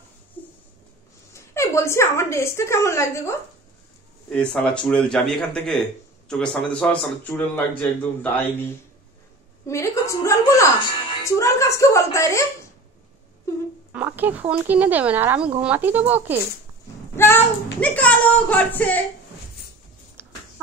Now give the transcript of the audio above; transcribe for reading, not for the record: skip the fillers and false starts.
এই বলছি আমার ড্রেসটা কেমন লাগছে গো? এই শালা চুড়েল, যাবি এখান থেকে? চোখের সামনে তো সব শালা চুড়েল লাগছে একদম ডাইনি। মেরে কো চুড়াল বলা, চুড়াল কাজকে বলতাই রে। আমাকে ফোন কিনে দেবে না আর আমি ঘুমাতেই দেবো ওকে? যাও নিকালো ঘর সে।